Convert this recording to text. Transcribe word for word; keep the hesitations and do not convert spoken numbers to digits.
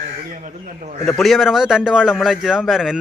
இந்த புளிய மரம் வந்து தண்டவாள முளைச்சி தான் பாருங்க.